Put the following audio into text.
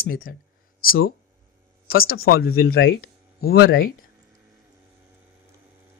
Method. So first of all we will write override.